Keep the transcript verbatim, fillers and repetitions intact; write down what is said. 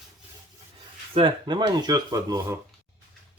Все, нема нічого складного.